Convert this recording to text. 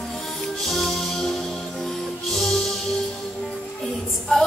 Shh, shh. It's